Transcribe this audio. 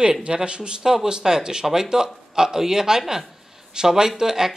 যারা সুস্থ অবস্থায় আছে, সবাই তো ইয়ে হয় না, সবাই তো এক।